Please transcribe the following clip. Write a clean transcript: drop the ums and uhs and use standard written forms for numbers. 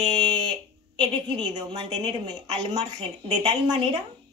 He decidido mantenerme al margen de tal manera.